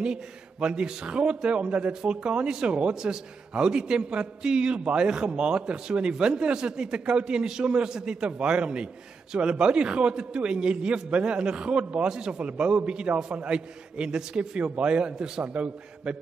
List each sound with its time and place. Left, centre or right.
0.0 s a man's voice: centre